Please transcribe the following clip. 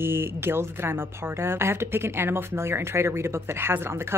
Guild that I'm a part of. I have to pick an animal familiar and try to read a book that has it on the cover.